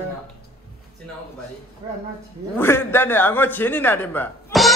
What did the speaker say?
ဝ့ၢ်ဒၣ်န့ၣ် အငီၢ်ဆံးန့ၢ်နၤဒံးမး။